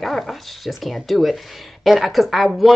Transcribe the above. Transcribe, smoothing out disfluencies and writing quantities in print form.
I just can't do it. And because I